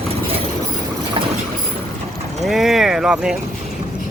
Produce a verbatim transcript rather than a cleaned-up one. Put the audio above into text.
นี่รอบนี้